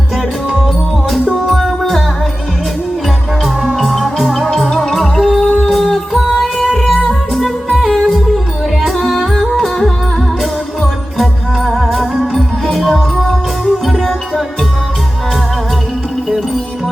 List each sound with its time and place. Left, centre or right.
1.3 s music: centre
1.8 s music: centre
3.8 s music: centre
5.5 s music: centre
5.7 s music: centre
12.3 s music: centre